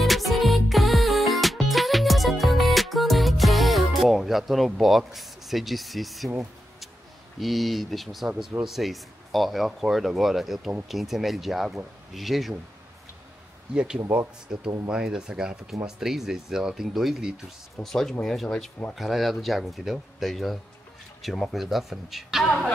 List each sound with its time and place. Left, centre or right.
0.0 s music: centre
7.3 s speech: centre
8.3 s speech: centre
8.6 s speech: centre
14.5 s speech: centre
17.8 s speech: centre